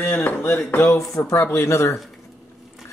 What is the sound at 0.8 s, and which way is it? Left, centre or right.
A man's voice, left.